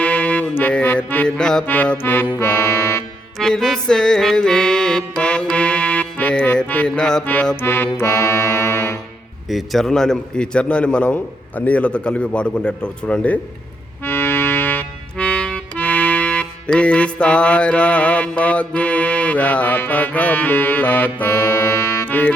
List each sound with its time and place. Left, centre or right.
0.0 s music: centre
1.6 s music: centre; by 3.0 s left
3.3 s music: centre
6.4 s a man's voice: centre
7.5 s music: left
7.9 s music: left
9.5 s a man's voice: centre
14.0 s music: left
15.2 s music: centre; by 22.1 s left